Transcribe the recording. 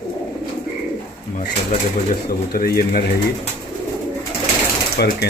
माशाअल्लाह ज़बरदस्त कबूतर है। ये नर है, ये पर के।